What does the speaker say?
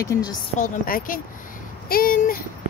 I can just fold them back in.